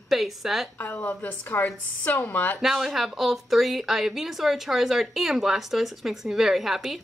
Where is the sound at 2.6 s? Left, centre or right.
Centre.